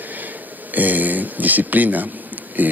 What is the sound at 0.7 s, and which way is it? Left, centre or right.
Speech, right.